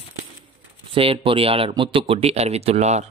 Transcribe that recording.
செயற்பொறியாளர் முத்துக்குட்டி அறிவித்துள்ளார்.